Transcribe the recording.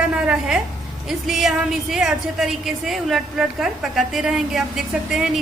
ना रहे, इसलिए हम इसे अच्छे तरीके से उलट पुलट कर पकाते रहेंगे। आप देख सकते हैं।